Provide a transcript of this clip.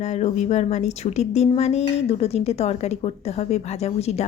রবিবার মানে ছুটির দিন, মানে দুটো তিনটে তরকারি করতে হবে, ভাজাভুজি।